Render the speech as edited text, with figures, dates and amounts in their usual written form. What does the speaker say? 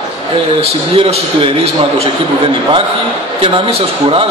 Συμπλήρωση του ερίσματος εκεί που δεν υπάρχει και να μην σας κουράζω.